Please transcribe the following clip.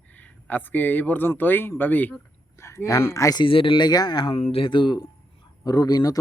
আজকে এই পর্যন্তই ভাবি। এখন আইসিজেড লেগা এখন যেহেতু রবি নতুন।